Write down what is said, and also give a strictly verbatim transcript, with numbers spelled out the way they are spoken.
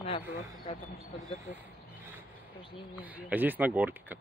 Была пока там подготовка. Упражнения делать. А здесь на горке.